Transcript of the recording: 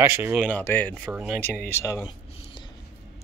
Actually, really not bad for 1987.